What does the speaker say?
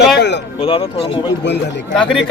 नागरिक.